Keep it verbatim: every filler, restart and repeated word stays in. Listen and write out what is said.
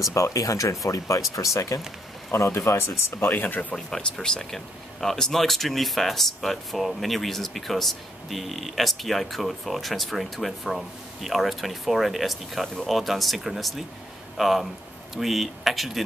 It's about eight hundred forty bytes per second. On our device, it's about eight hundred forty bytes per second. Uh, it's not extremely fast, but for many reasons, because the S P I code for transferring to and from the R F twenty-four and the S D card, they were all done synchronously. Um, we actually did